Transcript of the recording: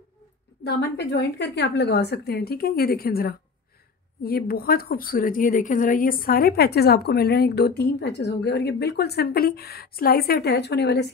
दामन पे जॉइंट करके आप लगा सकते हैं, ठीक है। ये देखें ज़रा, ये बहुत खूबसूरत, ये देखें ज़रा, ये सारे पैचेस आपको मिल रहे हैं, 1 2 3 पैचेस हो गए। और ये बिल्कुल सिंपली सिलाई से अटैच होने वाले।